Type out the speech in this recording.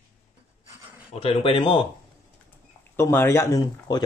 เอาใส่ลงไปในหม้อ ต้มมาระยะหนึ่งก็จะ